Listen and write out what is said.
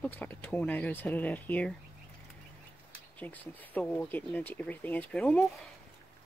Looks like a tornado's headed out here. Jinx and Thor getting into everything as per normal.